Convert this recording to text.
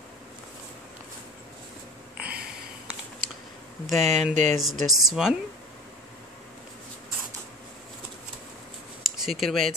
Then there's this one. So you could wear it